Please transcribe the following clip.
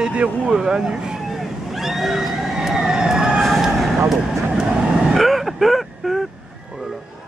Et des roues à nu. Pardon. Oh là là.